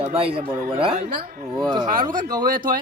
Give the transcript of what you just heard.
દબાઈ છે બરોબર, હા. ના? ઓવે. તો સારું કે ગવે થોય.